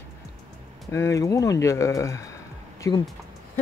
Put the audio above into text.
요거는 이제 지금.